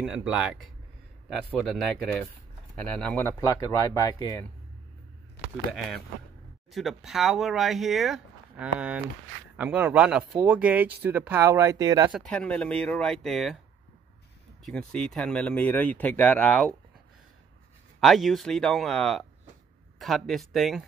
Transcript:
And black. That's for the negative. And then I'm gonna plug it right back in to the amp. To the power right here, and I'm gonna run a 4 gauge to the power right there. That's a 10 millimeter right there. You can see 10 millimeter. You take that out. I usually don't cut this thing.